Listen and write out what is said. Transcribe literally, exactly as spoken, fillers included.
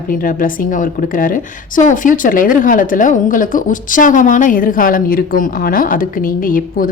அப்படின்ற பிளஸ்ஸிங் அவர் கொடுக்குறாரு. ஸோ ஃப்யூச்சரில், எதிர்காலத்தில் உங்களுக்கு உற்சாகமான எதிர்காலம் இருக்கும். ஆனால் அதுக்கு நீங்கள் எப்போது